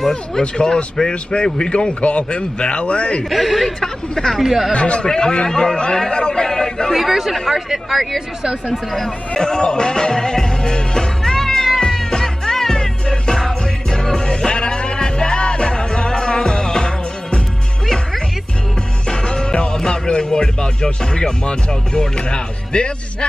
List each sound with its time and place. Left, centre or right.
0.4 s a man's voice: left
3.3 s speech: centre
3.8 s speech: centre
4.4 s speech: centre
4.7 s a man's voice: left
5.1 s a man's voice: left
6.9 s speech: centre
8.4 s speech: right
9.3 s music: left
19.0 s music: left
19.9 s speech: left